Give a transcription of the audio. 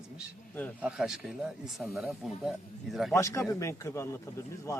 Evet. Hak aşkıyla insanlara bunu da idrak etmeye. Başka bir menkıbe anlatabilir miyiz? Var.